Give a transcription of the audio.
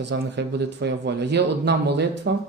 Казав, нехай буде твоя воля. Є одна молитва,